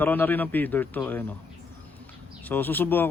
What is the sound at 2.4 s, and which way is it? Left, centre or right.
Speech, centre.